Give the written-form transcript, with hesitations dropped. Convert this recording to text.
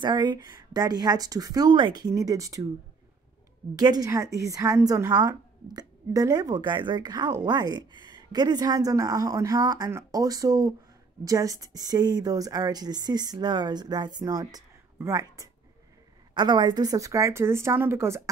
That he had to feel like he needed to get his hands on her. The level, guys, like how, why? Get his hands on her and also just say those RTC slurs. That's not right. Otherwise, do subscribe to this channel because